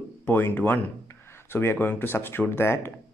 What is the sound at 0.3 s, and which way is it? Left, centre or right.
Speech, left.